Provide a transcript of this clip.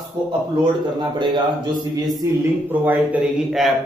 को अपलोड करना पड़ेगा जो CBSE link provide करेगी ऐप।